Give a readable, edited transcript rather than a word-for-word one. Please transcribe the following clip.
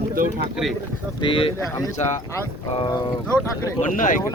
उद्धव ठाकरे ते आमचा म्हणणं आहे.